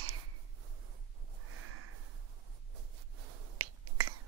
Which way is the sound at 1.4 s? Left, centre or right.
Right.